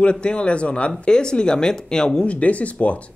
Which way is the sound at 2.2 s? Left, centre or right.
Left.